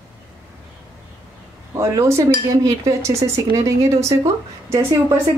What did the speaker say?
और लो से medium heat पे अच्छे से सिकने देंगे डोसे को। जैसे ऊपर से